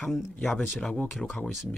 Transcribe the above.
야벳이라고 기록하고 있습니다.